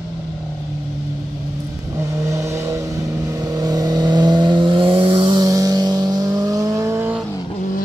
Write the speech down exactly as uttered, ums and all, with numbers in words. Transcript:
(no speech)